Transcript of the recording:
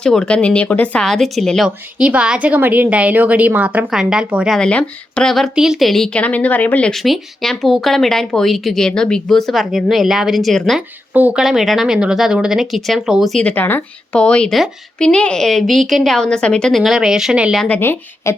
കൊടുക്കാൻ നിന്നെ കൊണ്ട് സാധിച്ചില്ലല്ലോ. ഈ വാചകമടിയും ഡയലോഗടിയും മാത്രം കണ്ടാൽ പോരാ, അതെല്ലാം പ്രവൃത്തിയിൽ തെളിയിക്കണം എന്ന് പറയുമ്പോൾ ലക്ഷ്മി ഞാൻ പൂക്കളം ഇടാൻ പോയിരിക്കുകയായിരുന്നു. ബിഗ് ബോസ് പറഞ്ഞിരുന്നു എല്ലാവരും ചേർന്ന് പൂക്കളം ഇടണം എന്നുള്ളത്. അതുകൊണ്ട് തന്നെ കിച്ചൺ ക്ലോസ് ചെയ്തിട്ടാണ് പോയത്. പിന്നെ വീക്കെൻഡ് ആവുന്ന സമയത്ത് നിങ്ങൾ റേഷൻ എല്ലാം തന്നെ